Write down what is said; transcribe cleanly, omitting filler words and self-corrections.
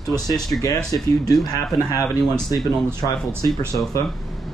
To assist your guests if you do happen to have anyone sleeping on the trifold sleeper sofa.